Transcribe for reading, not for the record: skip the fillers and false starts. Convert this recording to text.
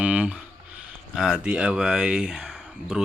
DIY.